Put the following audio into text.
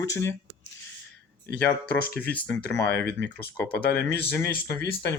Я трошки відстань тримаю від мікроскопа. Далі міжзіничну відстань.